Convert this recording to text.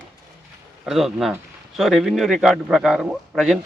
అర్థమవుతుందా? So revenue record ప్రకారం present.